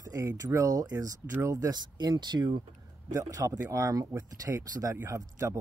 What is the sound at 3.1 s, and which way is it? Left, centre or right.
Speech, right.